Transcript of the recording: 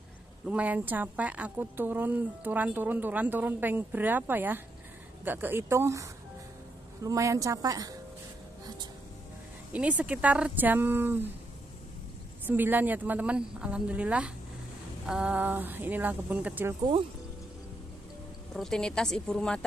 Lumayan capek aku turun, turun, turun, turun, turun peng berapa ya? Gak kehitung. Lumayan capek. Ini sekitar jam 9 ya teman-teman. Alhamdulillah. Inilah kebun kecilku. Rutinitas ibu rumah.